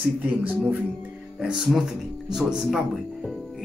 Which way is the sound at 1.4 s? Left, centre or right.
Centre.